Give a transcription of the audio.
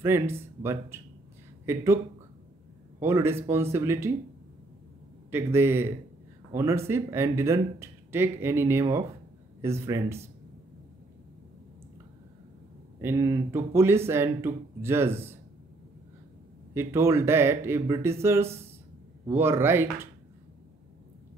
Friends, but he took whole responsibility, take the ownership and didn't take any name of his friends. In to police and to judge, he told that if Britishers were right,